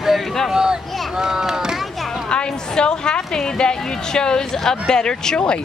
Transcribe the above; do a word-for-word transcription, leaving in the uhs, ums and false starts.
There you go. I'm so happy that you chose a better choice.